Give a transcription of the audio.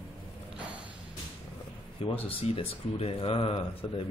He wants to see that screw there, so that